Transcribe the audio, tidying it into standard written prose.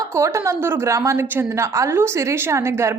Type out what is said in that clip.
కోటనందూరు గ్రామానికి చెందిన అల్లు శిరీష అనే గర్భిణి.